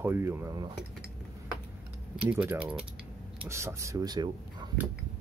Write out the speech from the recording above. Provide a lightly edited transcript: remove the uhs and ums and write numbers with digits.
咁樣咯。呢個就實少少。